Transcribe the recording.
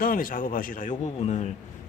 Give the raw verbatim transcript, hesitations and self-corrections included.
다음에 작업하시라. 요 부분을.